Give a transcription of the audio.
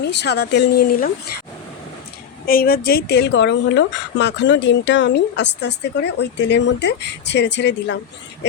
আমি সাদা তেল নিয়ে নিলাম। এইবার যেই তেল গরম হলো, মাখানো ডিমটা আমি আস্তে আস্তে করে ওই তেলের মধ্যে ছেড়ে ছেড়ে দিলাম।